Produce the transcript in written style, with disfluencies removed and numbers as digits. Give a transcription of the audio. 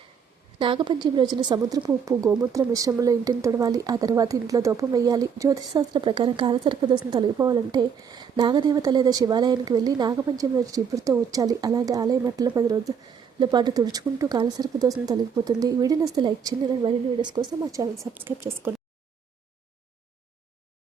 నాగపంచమి రోజున సముద్రపు ఉప్పు, గోమూత్ర మిశ్రమంలో ఇంటిని తుడవాలి. ఆ తర్వాత ఇంట్లో ధూపం వేయాలి. జ్యోతిషశాస్త్ర ప్రకారం కాలసర్పదోషం తొలగిపోవాలంటే నాగదేవత లేదా శివాలయానికి వెళ్ళి నాగపంచమి రోజు చీపురుతో వచ్చాలి. అలాగే ఆలయ మట్టలు 10 రోజుల పాటు తుడుచుకుంటూ కాలసర్పదోషం తొలగిపోతుంది. వీడియో నచ్చితే లైక్ చేయండి. మరిన్ని వీడియోస్ కోసం మా ఛానల్ సబ్స్క్రైబ్ చేసుకోండి.